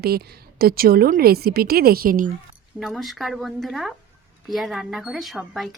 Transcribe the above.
তো চলুন রেসিপিটি দেখে নিই। নমস্কার বন্ধুরা, প্রিয়ার রান্নাঘরে সবাইকে।